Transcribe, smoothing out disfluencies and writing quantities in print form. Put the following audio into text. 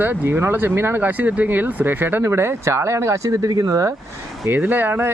ജീവനുള്ള ചെമ്മീനാണ് കാശ് ചെയ്തിട്ടെങ്കിൽ സുരേഷ് ഏട്ടൻ ഇവിടെ ചാളയാണ് കാശ് ചെയ്തിട്ടിരിക്കുന്നത്. ഏതിലെയാണ്